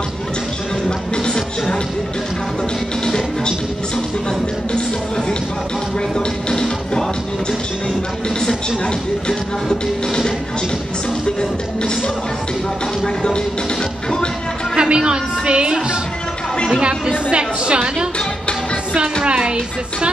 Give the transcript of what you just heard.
Coming on stage, we have the section Sunrise.